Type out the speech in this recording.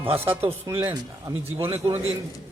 ভাষা তো শুনলেন, আমি জীবনে কোনোদিন।